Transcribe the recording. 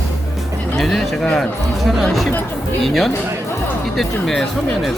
예전에 제가 2012년 이때쯤에 서면에서.